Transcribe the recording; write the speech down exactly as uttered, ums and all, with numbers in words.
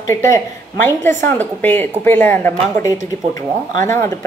சாப்பிட்டுட்டு மைண்ட்லெஸ்ஸாக அந்த குப்பையை குப்பையில் அந்த மாங்கொட்டையை தூக்கி போட்டுருவோம். ஆனால் அது.